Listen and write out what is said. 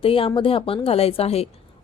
ते यामध्ये आपण घालायचं आहे.